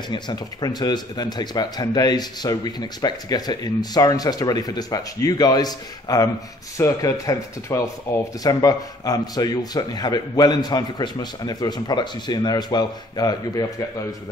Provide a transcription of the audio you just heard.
Getting it sent off to printers. It then takes about 10 days, so we can expect to get it in Cirencester ready for dispatch to you guys, circa 10th to 12th of December. So you'll certainly have it well in time for Christmas, and if there are some products you see in there as well, you'll be able to get those within